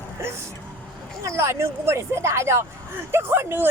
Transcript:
เงิน 100 กูบ่ได้เสียดายดอก แต่คนอื่